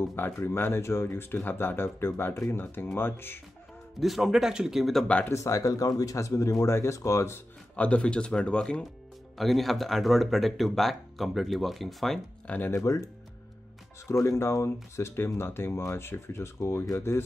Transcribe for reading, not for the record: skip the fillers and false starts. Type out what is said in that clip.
Battery manager, you still have the adaptive battery, nothing much. This Romdate actually came with a battery cycle count, which has been removed, I guess, because other features weren't working. Again, you have the Android predictive back, completely working fine and enabled. Scrolling down, system, nothing much. If you just go here, this.